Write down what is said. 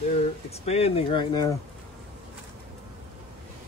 They're expanding right now.